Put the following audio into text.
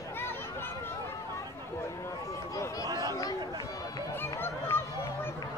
Well, you're not supposed to look.